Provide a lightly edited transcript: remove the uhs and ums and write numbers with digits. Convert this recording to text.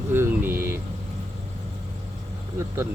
อึ่งนี่ คือต้น